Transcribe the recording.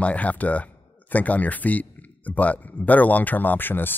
Might have to think on your feet, but better long-term option is